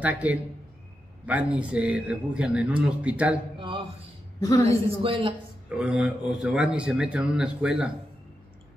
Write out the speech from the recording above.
Ataquen, van y se refugian en un hospital. Oh, en las escuelas. O se van y se meten en una escuela.